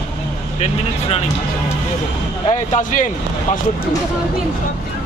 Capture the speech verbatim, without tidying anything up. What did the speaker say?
Ten minutes running. এই Tazreen, passport.